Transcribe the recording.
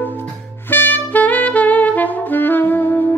(no speech)